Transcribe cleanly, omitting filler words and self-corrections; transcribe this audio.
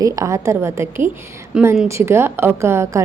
ఆ తర్వాతకి మంచిగా ఒక